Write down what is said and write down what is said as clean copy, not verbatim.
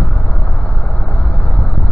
(no speech)